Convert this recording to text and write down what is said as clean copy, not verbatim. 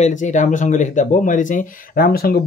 चाहिँ राम्रोसँग लेख्दा भयो। मैले चाहिँ राम्रोसँग।